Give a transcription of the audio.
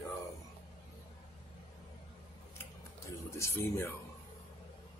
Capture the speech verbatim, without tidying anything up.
Um, he was with this female.